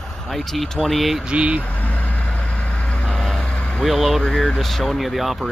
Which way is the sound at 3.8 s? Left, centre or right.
Centre.